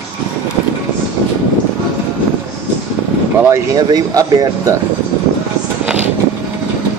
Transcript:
A embalaginha veio aberta.